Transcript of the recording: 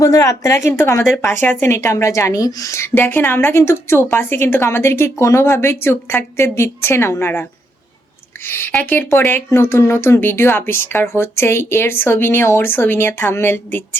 বন্ধুরা, আপনারা কিন্তু আমাদের পাশে আছেন, এটা আমরা জানি। দেখেন, আমরা কিন্তু চুপ আছি, কিন্তু আমাদেরকে কোনোভাবেই চুপ থাকতে দিচ্ছে না ওনারা। একের পর এক নতুন নতুন ভিডিও আবিষ্কার হচ্ছে, এর ছবি নিয়ে ওর ছবি নিয়ে থাম্বনেল দিচ্ছে।